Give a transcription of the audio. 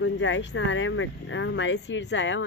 गुंजाइश ना रहे, हमारे सीड्स ज़ाया।